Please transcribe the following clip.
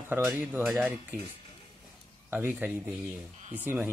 फरवरी 2021 अभी खरीदे हुए है, इसी महीने।